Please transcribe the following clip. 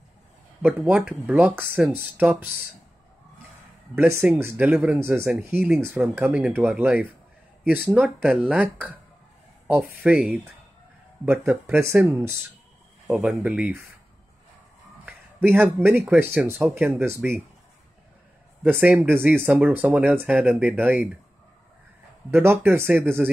But what blocks and stops blessings, deliverances, and healings from coming into our life is not the lack of faith, but the presence of unbelief. We have many questions. How can this be? The same disease someone else had and they died. The doctors say this is